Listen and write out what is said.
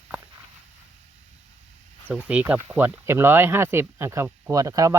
สูสีกับขวด M150 ครับขวดคาราบ